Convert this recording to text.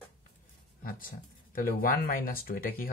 আচ্ছা, তাহলে 1 মাইনাস 2 এটা কি?